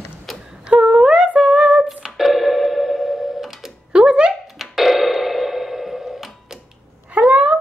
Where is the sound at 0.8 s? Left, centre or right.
Centre.